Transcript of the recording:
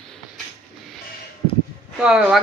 તો હવે.